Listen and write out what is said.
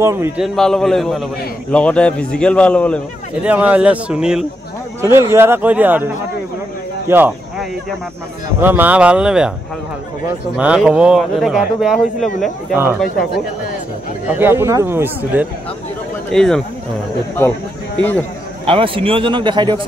Written ভাল হ'ব লাগিব, লগতে ফিজিকেল ভাল হ'ব লাগিব। এতিয়া আমাৰ আহিলে সুনীল। সুনীল, কিবা এটা কৈ দিয়া আৰু। কিয়, তোমাৰ মা ভালনে বেয়া? মা খবৰ? গাটো বেয়া হৈছিলে বোলে, এতিয়া ভাল পাইছে আকৌ। বাকী আপোনাৰ? মোৰ ষ্টুডেণ্ট এইজন উৎপল, এইজন। আমাৰ চিনিয়ৰজনক দেখাই দিয়ক।